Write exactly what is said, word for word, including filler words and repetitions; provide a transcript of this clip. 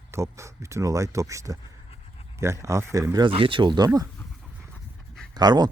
Top. Bütün olay top işte. Gel, aferin. Biraz geç oldu ama. Karbon.